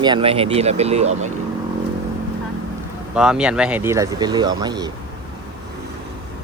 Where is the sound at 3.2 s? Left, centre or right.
Centre.